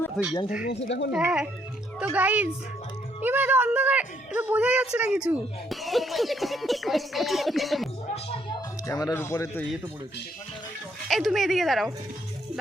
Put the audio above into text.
Young ঠাকুর দেখো না। হ্যাঁ, তো গাইজ, এবার তো অন্ধকার, এটা বোঝা যাচ্ছে না কিছু। ক্যামেরার উপরে তো ইয়ে তো পড়েছে। এই, তুমি এদিকে দাঁড়াও।